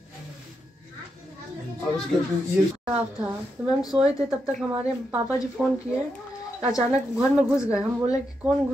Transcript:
अब उसके ये खराब था तो मैम सोए थे, तब तक हमारे पापा जी फ़ोन किए, अचानक घर में घुस गए। हम बोले कि कौन।